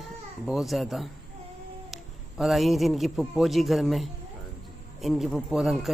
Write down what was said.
बहुत ज़्यादा। और आई थी इनकी फुप्पो जी घर में, इनकी फुप्पो और अंकल।